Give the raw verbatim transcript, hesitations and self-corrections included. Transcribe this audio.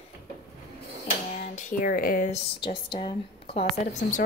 And here is just a closet of some sort.